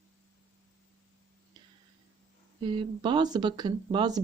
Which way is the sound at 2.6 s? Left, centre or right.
Centre.